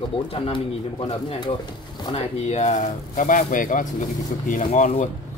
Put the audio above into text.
Có 450.000 cho một con ấm như này thôi. Con này thì các bác về các bác sử dụng thì cực kỳ là ngon luôn.